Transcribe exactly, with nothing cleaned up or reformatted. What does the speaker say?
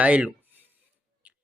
Oil.